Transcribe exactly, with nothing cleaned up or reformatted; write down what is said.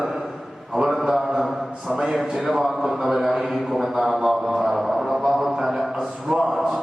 അവരെന്താണ് സമയം ചിലവാക്കുന്നവരായിരിക്കുമെന്നാണ് അള്ളാഹു താല. അവിടെ അള്ളാഹു താല അസ്വാജ്.